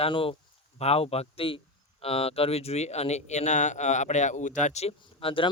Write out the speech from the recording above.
ભાવ ભક્તિ કરવી જોઈએ અને એના આપણે ઉદ્ધાર છે.